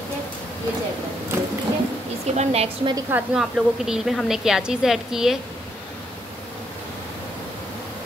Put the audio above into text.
ठीक है, ये चेक कर लीजिए, ठीक है। इसके बाद नेक्स्ट मैं दिखाती हूँ आप लोगों की डील में हमने क्या चीज़ ऐड की है।